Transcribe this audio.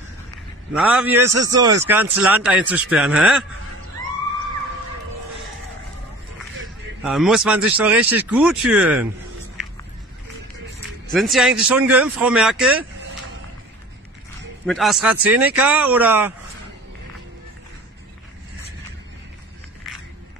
Na, wie ist es so, das ganze Land einzusperren, hä? Da muss man sich doch richtig gut fühlen. Sind Sie eigentlich schon geimpft, Frau Merkel? Mit AstraZeneca oder?